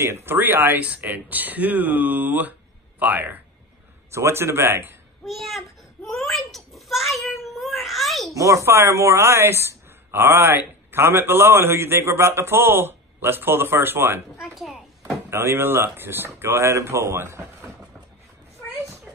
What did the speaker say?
Seeing 3 ice and 2 fire. So what's in the bag? We have more fire, more ice. More fire, more ice. All right. Comment below on who you think we're about to pull. Let's pull the first one. Okay. Don't even look. Just go ahead and pull one. First.